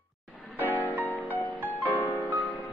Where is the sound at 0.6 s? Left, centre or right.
Left.